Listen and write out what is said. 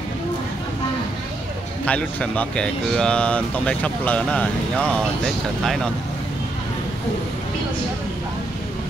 Thái lúc chuyển mà kể cứ tông bé chấp lờ nè, nhó để trở thái nó.